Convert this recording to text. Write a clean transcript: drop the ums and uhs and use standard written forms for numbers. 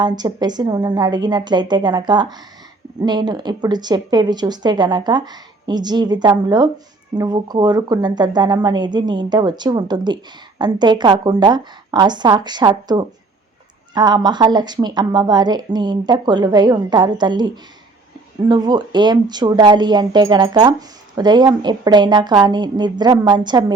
అని చెప్పేసి నువ్వు నన్ను అడిగినట్లయితే గనక, నేను ఇప్పుడు చెప్పేవి చూస్తే గనక నీ జీవితంలో నువ్వు కోరుకున్నంత ధనం అనేది నీ ఇంట వచ్చి ఉంటుంది. అంతేకాకుండా ఆ సాక్షాత్తు ఆ మహాలక్ష్మి అమ్మవారే నీ ఇంట కొలువై ఉంటారు తల్లి. నువ్వు ఏం చూడాలి అంటే గనక ఉదయం ఎప్పుడైనా కానీ నిద్ర మంచం.